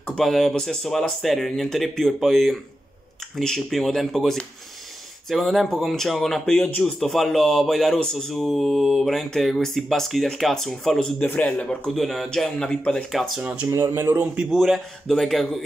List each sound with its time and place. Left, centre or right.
0.2 s a man's voice: centre
11.5 s a man's voice: centre
11.9 s speech: centre
13.4 s speech: right
13.7 s speech: right
14.5 s a man's voice: centre